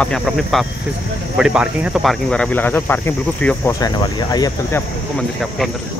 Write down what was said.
आप यहाँ पर अपनी काफ़ी बड़ी पार्किंग है तो पार्किंग वगैरह भी लगा सकते हो। पार्किंग बिल्कुल free of cost रहने वाली है। आइए आप चलते हैं आपको मंदिर के आपको अंदर।